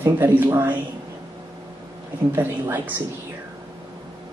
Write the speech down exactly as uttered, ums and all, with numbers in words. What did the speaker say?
Think that he's lying. I think that he likes it here.